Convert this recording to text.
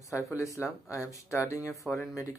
Saiful Islam. I am studying a foreign medical.